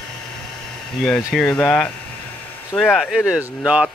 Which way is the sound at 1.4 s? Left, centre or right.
Left.